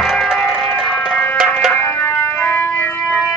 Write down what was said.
(no speech)